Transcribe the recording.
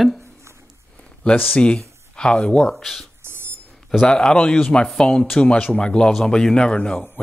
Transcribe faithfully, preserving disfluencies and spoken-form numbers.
Let's see how it works. 'Cause I, I don't use my phone too much with my gloves on, but you never know.